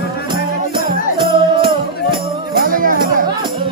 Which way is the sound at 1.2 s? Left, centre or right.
Centre.